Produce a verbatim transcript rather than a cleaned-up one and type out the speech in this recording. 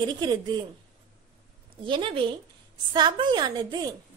இருக்கிறது. எனவே சபையானது.